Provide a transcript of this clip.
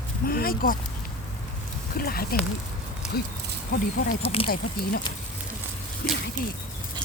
ไม่กอด ขึ้นหลายแต่เฮ้ยเฮ้ยพอดีพอใดพอเป็นไก่พอดีเนาะ ขึ้นหลายแต่